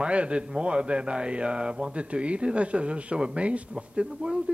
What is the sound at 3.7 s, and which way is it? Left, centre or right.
Speech, centre.